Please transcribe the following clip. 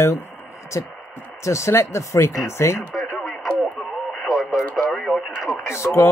To select the frequency, scroll